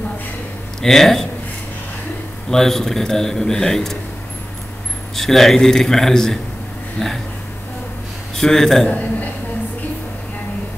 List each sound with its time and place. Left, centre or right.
0.8 s a man's voice: centre
2.5 s a man's voice: centre
5.1 s a man's voice: centre
8.4 s a man's voice: centre